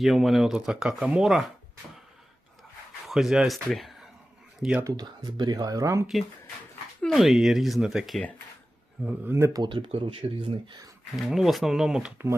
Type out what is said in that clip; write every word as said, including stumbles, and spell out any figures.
Є у мене от така камора в хазяйстві. Я тут зберігаю рамки. Ну і різне таке. Непотріб, коротше, різний. Ну, в основному тут у мене.